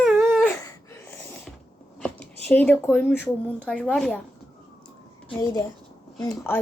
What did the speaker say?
Şeyi de koymuş, o montaj var ya. Neydi? Hı.